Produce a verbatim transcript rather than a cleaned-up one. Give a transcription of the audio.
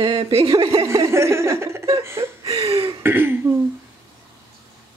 Pink.